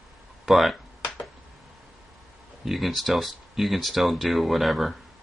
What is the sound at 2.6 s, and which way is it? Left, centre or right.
Speech, centre.